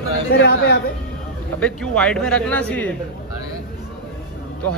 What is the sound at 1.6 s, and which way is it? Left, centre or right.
A man's voice, centre.